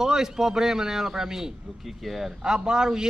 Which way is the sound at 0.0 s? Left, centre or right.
Centre.